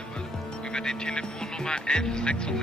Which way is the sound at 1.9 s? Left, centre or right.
Left.